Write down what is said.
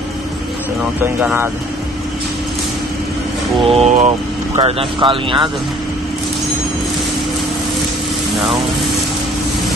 Se eu não tô enganado. O cardan ficar alinhado. Não.